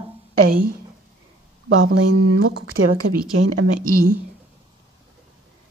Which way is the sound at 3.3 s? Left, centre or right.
Right.